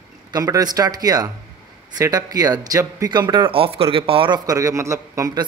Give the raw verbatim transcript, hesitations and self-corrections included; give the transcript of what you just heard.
Computer start किया, setup किया, जब भी कंप्यूटर ऑफ करोगे, पावर ऑफ करोगे, मतलब कंप्यूटर।